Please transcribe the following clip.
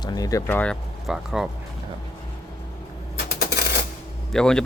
ตอนนี้เรียบร้อยครับฝาครอบนะครับ เดี๋ยวผมจะ